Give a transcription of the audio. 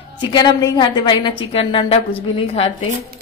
Chicken हम नहीं खाते भाई, ना चिकन ना अंडा कुछ भी नहीं खाते।